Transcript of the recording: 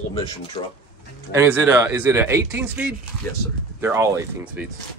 Mission truck. And is it a 18 speed? Yes, sir. They're all 18 speeds.